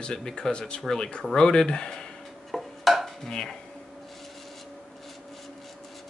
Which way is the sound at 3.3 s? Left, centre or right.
Centre.